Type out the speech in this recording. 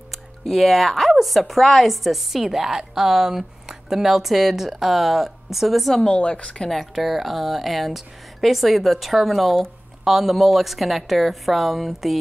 Yeah, I was surprised to see that. The melted, so this is a Molex connector, and basically the terminal on the Molex connector from the